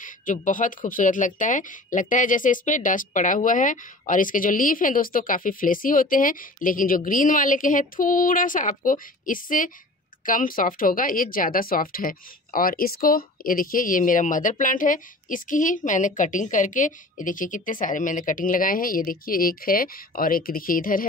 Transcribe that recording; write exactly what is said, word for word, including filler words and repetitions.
जो बहुत खूबसूरत लगता है, लगता है जैसे इस पर डस्ट पड़ा हुआ है। और इसके जो लीफ हैं दोस्तों काफ़ी फ्लेसी होते हैं, लेकिन जो ग्रीन वाले के हैं थोड़ा सा आपको इससे कम सॉफ्ट होगा, ये ज़्यादा सॉफ्ट है। और इसको ये देखिए, ये मेरा मदर प्लांट है, इसकी ही मैंने कटिंग करके ये देखिए कितने सारे मैंने कटिंग लगाए हैं। ये देखिए एक है और एक देखिए इधर है।